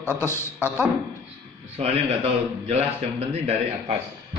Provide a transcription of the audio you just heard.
Atas atap? Soalnya nggak tahu jelas, yang penting dari atas.